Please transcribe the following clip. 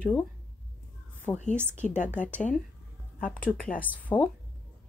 For his kindergarten up to class 4.